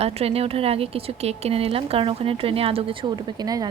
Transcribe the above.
ট্রেনে ওঠার আগে কিছু কেক কিনে নিলাম, কারণ ওখানে ট্রেনে আদৌ কিছু উঠবে কিনা।